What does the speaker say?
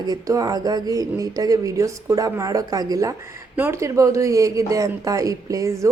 ಆಗಿತ್ತು. ಹಾಗಾಗಿ ನೀಟಾಗಿ ವಿಡಿಯೋಸ್ ಕೂಡ ಮಾಡೋಕ್ಕಾಗಿಲ್ಲ. ನೋಡ್ತಿರ್ಬೋದು ಹೇಗಿದೆ ಅಂತ ಈ ಪ್ಲೇಸು.